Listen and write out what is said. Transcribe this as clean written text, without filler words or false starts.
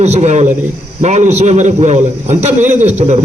కావాలని, మామూలుగా సీఎంఆర్ఎఫ్ కావాలని అంతా మీరే చేస్తున్నారు.